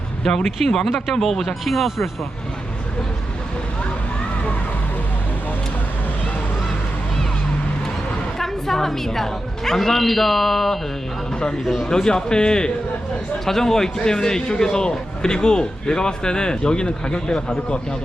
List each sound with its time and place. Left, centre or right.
0.3 s a man's voice: centre
8.4 s a man's voice: centre
11.6 s speech: centre
11.9 s a man's voice: centre